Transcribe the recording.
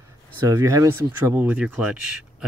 So if you're having some trouble with your clutch,